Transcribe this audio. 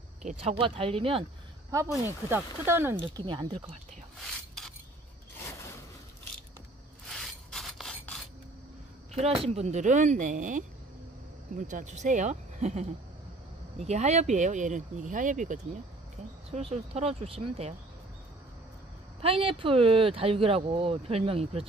이렇게 자구가 달리면 화분이 그닥 크다는 느낌이 안 들 것 같아요. 필요하신 분들은 네, 문자 주세요. 이게 하엽이에요. 얘는 이게 하엽이거든요. 이렇게 술술 털어주시면 돼요. 파인애플 다육이라고 별명이 그렇죠.